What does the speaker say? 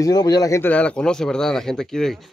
Y si no, pues ya la gente ya la conoce, ¿verdad? La gente aquí de